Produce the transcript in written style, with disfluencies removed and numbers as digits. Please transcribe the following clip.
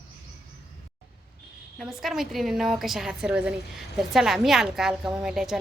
नमस्कार मैत्रिणींनो, कशा आहात सर्वजणी? तर चला, मी अलका, अलका ममेट्याच्या.